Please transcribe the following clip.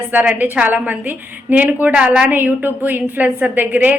చేస్తారండి చాలామంది. నేను కూడా అలానే యూట్యూబ్ ఇన్ఫ్లుయెన్సర్ దగ్గరే.